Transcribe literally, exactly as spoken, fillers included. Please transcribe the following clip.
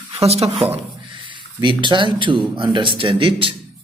First of all, we try to understand it.